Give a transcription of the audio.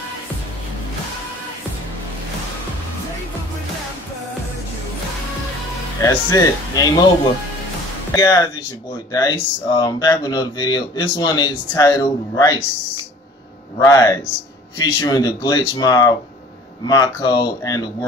That's it. Game over. Hey guys, it's your boy Dice. Back with another video. This one is titled Rise, featuring the Glitch Mob, Mako, and the